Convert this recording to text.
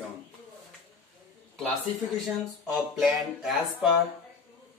Classifications of plant as per